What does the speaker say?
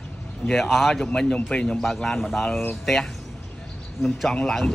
និយាយអស់យប់មិញខ្ញុំពេលខ្ញុំបើកឡានមកដល់ផ្ទះខ្ញុំចង់ឡើង។